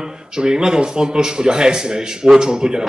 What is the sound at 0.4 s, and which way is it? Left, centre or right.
Speech, centre.